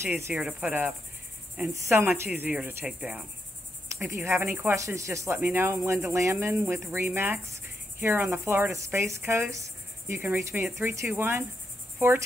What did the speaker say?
Easier to put up and so much easier to take down. If you have any questions, just let me know. I'm Linda Landman with RE/MAX here on the Florida Space Coast. You can reach me at 321-429.